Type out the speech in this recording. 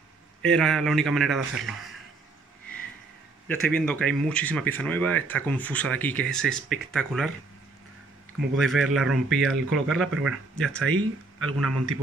Era la única manera de hacerlo. Ya estáis viendo que hay muchísima pieza nueva, esta confusa de aquí que es espectacular. Como podéis ver, la rompí al colocarla, pero bueno, ya está ahí. Alguna Monty.